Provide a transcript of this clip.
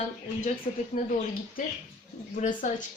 Oyuncak sepetine doğru gitti. Burası açık.